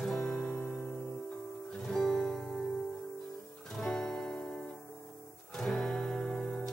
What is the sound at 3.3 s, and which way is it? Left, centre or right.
Guitar, centre.